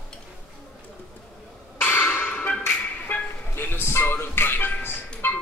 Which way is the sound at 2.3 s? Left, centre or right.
Left.